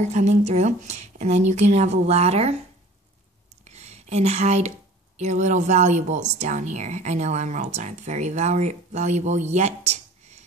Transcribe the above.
Coming through, and then you can have a ladder and hide your little valuables down here. I know emeralds aren't very valuable yet.